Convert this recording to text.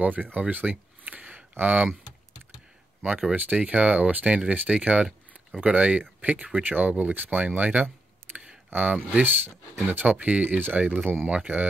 Obviously. Micro SD card or standard SD card. I've got a PIC, which I will explain later. This in the top here is a little micro.